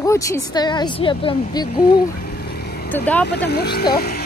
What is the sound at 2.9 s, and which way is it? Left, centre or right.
Speech, centre.